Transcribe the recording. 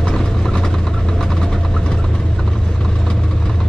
(no speech)